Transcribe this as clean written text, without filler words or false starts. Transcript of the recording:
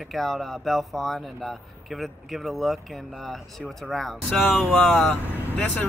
Check out Bellefonte and give it a look and see what's around. So this